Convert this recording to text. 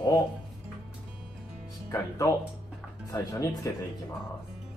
をしっかりと最初につけていきます。